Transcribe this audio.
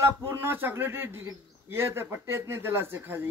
पूर्ण चॉकलेटी ये ते पट्टे येत नाही त्याला.